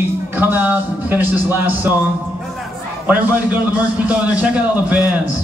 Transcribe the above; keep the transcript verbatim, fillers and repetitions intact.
Come out and finish this last song. I want everybody to go to the merch booth over there. Check out all the bands.